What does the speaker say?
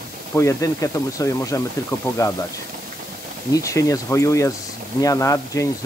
Pojedynkę to my sobie możemy tylko pogadać. Nic się nie zwojuje z dnia na dzień, z